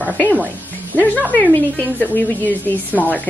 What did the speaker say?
Our family. There's not very many things that we would use these smaller